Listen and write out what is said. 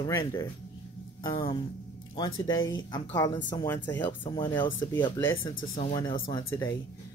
Surrender. On today, I'm calling someone to help someone else, to be a blessing to someone else on today.